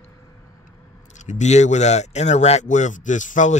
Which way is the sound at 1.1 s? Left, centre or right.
Left.